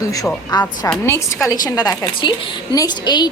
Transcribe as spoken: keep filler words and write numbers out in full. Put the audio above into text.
দুশো। আচ্ছা, নেক্সট কালেকশনটা দেখাচ্ছি। নেক্সট এই।